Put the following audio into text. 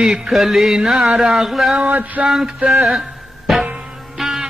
کلینا راغله و څنګ ته.